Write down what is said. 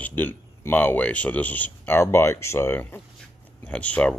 Just did it my way. So this is our bike. So I had several.